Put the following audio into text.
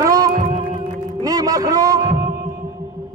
Ni makruk.